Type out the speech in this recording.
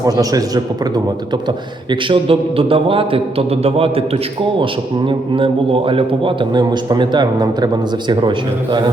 Можна щось вже попридумати. Тобто, якщо додавати, то додавати точково, щоб не було аляпувати. Ну, ми ж пам'ятаємо, нам треба не за всі гроші. Та?